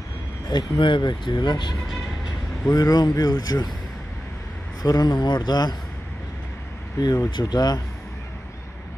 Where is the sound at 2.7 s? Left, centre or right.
Left.